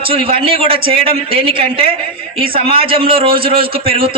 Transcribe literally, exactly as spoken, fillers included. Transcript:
ఇవన్నీ కూడా చేయడం దేనికంటే ఈ సమాజంలో రోజు రోజుకు పెరుగుతూ.